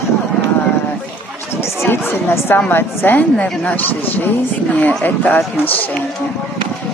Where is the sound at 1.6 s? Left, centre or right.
Left.